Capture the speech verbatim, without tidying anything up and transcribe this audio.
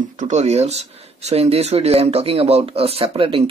Tutorials. So in this video I am talking about a separating.